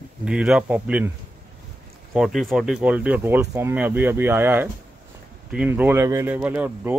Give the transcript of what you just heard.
Giza poplin 40-40 quality roll form में अभी अभी आया है। 3 रोल अवेलेबल है और 2